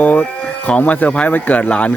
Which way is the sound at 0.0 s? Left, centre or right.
Left.